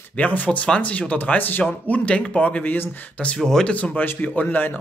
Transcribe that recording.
Wäre vor 20 oder 30 Jahren undenkbar gewesen, dass wir heute zum Beispiel online